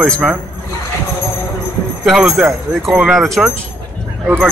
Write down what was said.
Place, man. What the hell is that? Are they calling that a church? It looks like